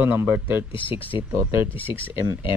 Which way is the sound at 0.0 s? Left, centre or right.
Right.